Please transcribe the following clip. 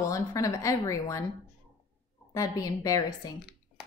In front of everyone. That'd be embarrassing.